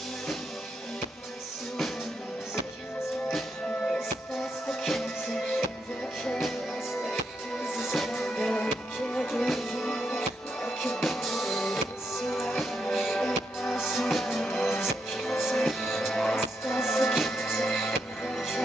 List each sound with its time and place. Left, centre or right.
3.8 s music: centre
4.6 s music: centre
9.5 s music: centre